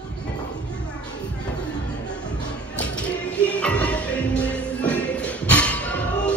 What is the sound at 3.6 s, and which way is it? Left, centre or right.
Music, centre.